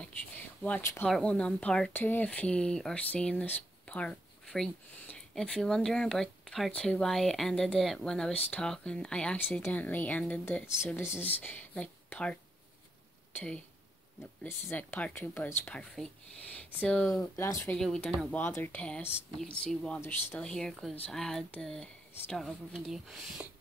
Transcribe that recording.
Watch part 1 and part 2 if you are seeing this part 3. If you're wondering about part 2, why I ended it when I was talking, I accidentally ended it, so this is like part 2. No, this is like part 2, but it's part 3. So last video we done a water test. You can see water's still here because I had to start over video.